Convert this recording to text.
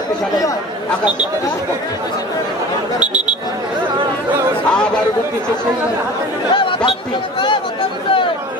আকাশ একাদশের পক্ষে। আবার দিচ্ছে সেই বাপ্পি।